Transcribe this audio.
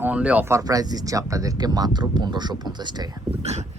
Only offer price দিচ্ছি আপনাদেরকে মাত্র 1550 টাকা।